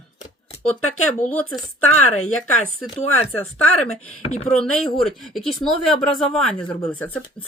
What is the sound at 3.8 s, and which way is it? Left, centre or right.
Speech, left.